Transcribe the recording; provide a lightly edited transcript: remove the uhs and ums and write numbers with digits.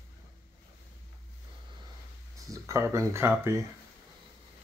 This is a carbon copy.